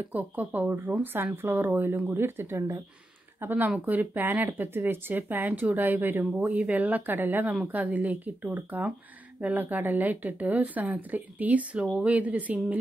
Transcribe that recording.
Cocoa പൗഡറും sunflower ഓയിലും കൂടി എടുത്തിട്ടുണ്ട്. അപ്പോൾ നമുക്കൊരു പാൻ അടുപ്പത്ത് വെച്ച് പാൻ ചൂടായി വരുമ്പോൾ ഈ വെള്ളക്കടല നമുക്ക് അതിലേക്ക് ഇട്ട് കൊടുക്കാം. വെള്ളക്കടല ഇട്ടിട്ട് തീ സ്ലോ ചെയ്ത് സിമ്മിൽ.